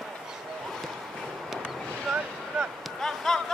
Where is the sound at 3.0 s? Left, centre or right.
Centre.